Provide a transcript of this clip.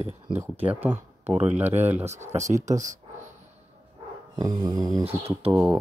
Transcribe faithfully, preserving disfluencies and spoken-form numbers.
de Jutiapa, por el área de las casitas, en el Instituto.